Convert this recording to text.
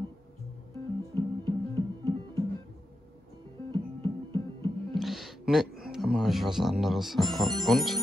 Ne, dann mache ich was anderes. Und?